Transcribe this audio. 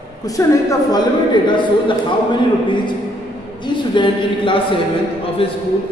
Question is, the following data shows how many rupees each student in class 7 of a school.